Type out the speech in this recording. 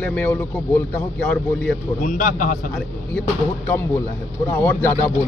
मैं वो लोग को बोलता हूँ कि और बोलिए थोड़ा। गुंडा कहा सर? अरे ये तो बहुत कम बोला है, थोड़ा और ज्यादा बोलिए।